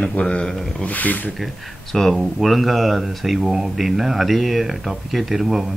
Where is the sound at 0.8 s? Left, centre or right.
Left.